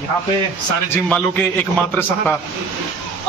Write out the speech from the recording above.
यहाँ पे सारे जिम वालों के एकमात्र सहारा।